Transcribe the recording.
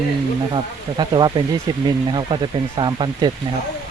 นะครับ แต่ถ้าเกิดว่าเป็น 20 มิลนะครับ ก็จะเป็น 3,700นะครับ